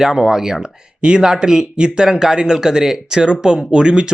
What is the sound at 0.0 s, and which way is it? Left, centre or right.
Speech, centre.